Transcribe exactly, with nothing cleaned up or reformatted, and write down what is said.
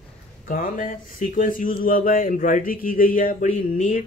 काम है, sequence use हुआ हुआ है, एम्ब्रॉयडरी की गई है, बड़ी नीट।